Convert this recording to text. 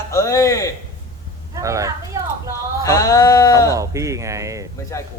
เอ้ย ถ้าไม่รักไม่หยอกหรอก เขาบอกพี่ไง ไม่ใช่กู